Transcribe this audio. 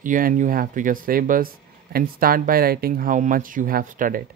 And you have to your syllabus and start by writing how much you have studied.